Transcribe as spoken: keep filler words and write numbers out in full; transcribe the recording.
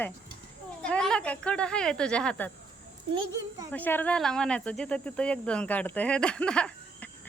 होय का खडं आहे तुझ्या हातात? मी दिलता. हुशार झाला म्हणायचं, जिथं तिथं एक दोन काढतोय हे दादा.